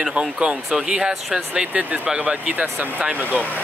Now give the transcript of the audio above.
In Hong Kong. So he has translated this Bhagavad Gita some time ago.